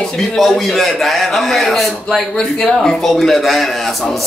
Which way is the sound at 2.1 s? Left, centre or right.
Centre.